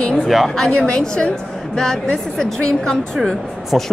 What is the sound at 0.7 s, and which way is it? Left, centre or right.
A woman's voice, centre.